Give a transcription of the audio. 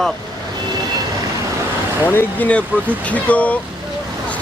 অনেক দিনের প্রতীক্ষিত।